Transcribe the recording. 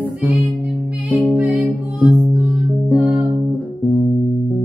Găsit nimic pe gustul tău.